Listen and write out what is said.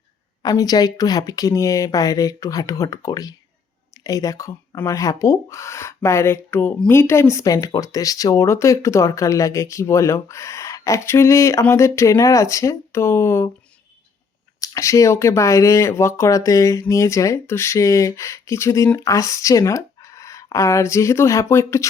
আমি যাই একটু হ্যাপিকে নিয়ে বাইরে একটু হাঁটু হাঁটু করি। এই দেখো আমার হ্যাপু বাইরে একটু me time spend করতে এসছে, ওরও তো একটু দরকার লাগে, কি বলো। অ্যাকচুয়ালি আমাদের ট্রেনার আছে, তো সে ওকে বাইরে ওয়াক করাতে নিয়ে যায়, তো সে কিছুদিন আসছে না। আর যেহেতু হ্যাপু একটু